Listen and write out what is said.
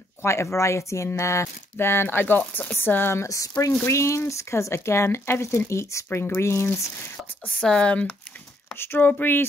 Quite a variety in there. Then I got some spring greens because, again, everything eats spring greens. Got some strawberries.